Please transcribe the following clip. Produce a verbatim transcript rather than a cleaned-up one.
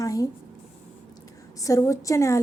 आहे. सर्वोच्च न्यायालय.